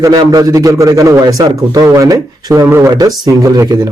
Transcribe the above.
এখানে আমরা যদি খেয়াল করি, এখানে ওয়াই আছে, আর কোথাও ওয়াই নেই, শুধু আমরা ওয়াইটা সিঙ্গেল রেখে দিলাম।